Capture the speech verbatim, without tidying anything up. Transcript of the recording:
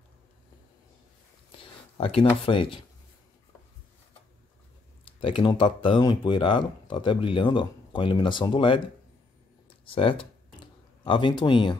Aqui na frente, até que não tá tão empoeirado, tá até brilhando, ó, com a iluminação do L E D, certo? A ventoinha.